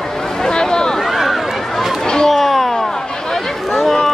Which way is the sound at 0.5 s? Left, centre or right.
Left.